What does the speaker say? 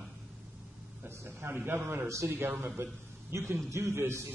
county government or a city government, but you can do this.